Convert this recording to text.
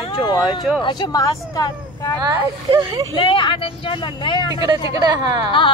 आचो. असे मास्क काढ काढ. लय आनंद झाला, लय आनंद. तिकडे तिकडे हा.